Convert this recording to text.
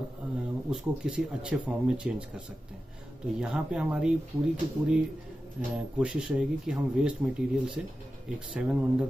उसको किसी अच्छे फॉर्म में चेंज कर सकते हैं। तो यहाँ पे हमारी पूरी की पूरी कोशिश रहेगी कि हम वेस्ट मटेरियल से एक 7 वंडर।